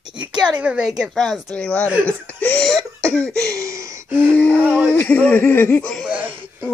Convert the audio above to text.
You can't even make it past three letters. Oh, it's so bad.